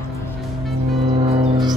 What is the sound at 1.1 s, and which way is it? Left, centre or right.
Music, centre.